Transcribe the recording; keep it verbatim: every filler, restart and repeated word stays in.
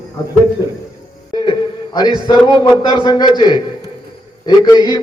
अध्यक्ष आणि सर्व मतदारसंघाचे एकही.